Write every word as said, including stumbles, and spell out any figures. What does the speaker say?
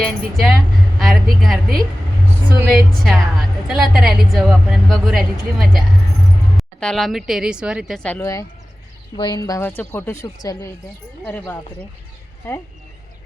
जयंतीच्या हार्दिक हार्दिक शुभेच्छा. तर चला, आता रॅलीत जाऊ आपण आणि बघू रॅलीतली मजा. आता आलो आम्ही टेरेसवर. इथे चालू आहे बहीण भावाचं फोटोशूट चालू आहे इथे. अरे बापरे, हे.